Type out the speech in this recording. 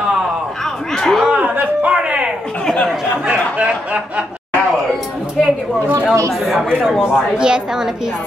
All right, let's party! You can't get one. We don't want. Yes, I want a piece.